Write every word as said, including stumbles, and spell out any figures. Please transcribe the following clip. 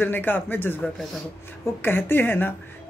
का आप में जज्बा पैदा हो। वो कहते हैं ना।